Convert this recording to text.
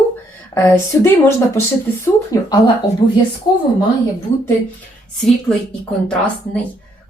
Сюди можна пошити сукню, але обов'язково має бути світлий і контрастний.